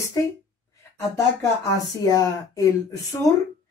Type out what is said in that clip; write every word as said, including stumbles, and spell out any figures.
Este, ataca hacia el sur.